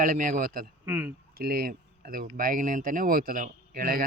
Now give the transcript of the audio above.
ಎಳೆ ಮ್ಯಾಗ ಹೋಗ್ತದ. ಇಲ್ಲಿ ಅದು ಬಾಯಿಗಿನ ಅಂತಾನೆ ಹೋಗ್ತದ ಎಳೆಗ.